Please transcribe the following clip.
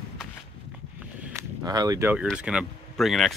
I highly doubt you're just gonna bring an